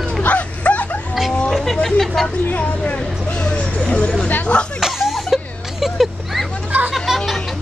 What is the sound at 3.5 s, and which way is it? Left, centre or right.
Vehicle, left.